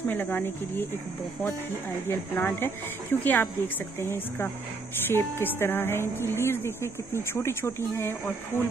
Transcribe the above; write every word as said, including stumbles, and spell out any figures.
में लगाने के लिए एक बहुत ही आइडियल प्लांट है, क्योंकि आप देख सकते हैं इसका शेप किस तरह है। इनकी लीव्स देखिए कितनी छोटी छोटी हैं और फूल।